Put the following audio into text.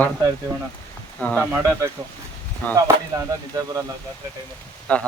ಮಾಡ್ತಾ ಇರ್ತೀವಣ್ಣ. ಊಟ ಮಾಡಬೇಕು. ಊಟ ಮಾಡಿಲ್ಲ ಅಂದ್ರೆ ನಿದ್ದೆ ಬರಲ್ಲ ಜಾತ್ರೆ ಟೈಮಲ್ಲಿ.